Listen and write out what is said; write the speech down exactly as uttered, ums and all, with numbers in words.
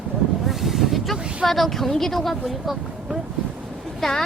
이쪽 봐도 경기도가 보일 것 같고요. 일단.